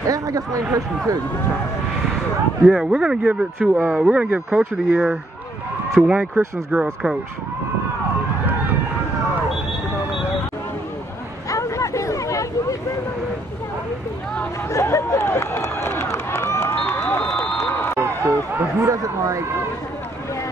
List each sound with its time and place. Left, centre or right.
0.0 s speech: right
2.6 s speech: centre
11.5 s a sound: left
14.7 s run: left
18.8 s a man's voice: right